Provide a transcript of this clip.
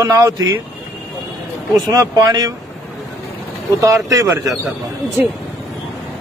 नाव थी उसमें पानी उतारते ही भर जाता था। जी।